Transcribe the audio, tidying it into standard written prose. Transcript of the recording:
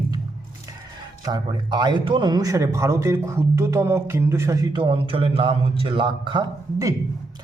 তারপরে আয়তন অনুসারে ভারতের ক্ষুদ্রতম কেন্দ্রশাসিত অঞ্চলের নাম হচ্ছে লাক্ষাদ্বীপ।